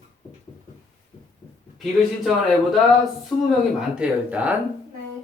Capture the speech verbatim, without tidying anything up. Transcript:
B를 신청한 애보다 스무 명이 많대요, 일단. 네.